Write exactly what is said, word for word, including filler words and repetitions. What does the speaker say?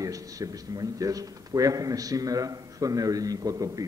Τις επιστημονικές που έχουμε σήμερα στο νεοελληνικό τοπίο.